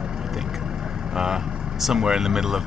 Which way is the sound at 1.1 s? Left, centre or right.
Centre.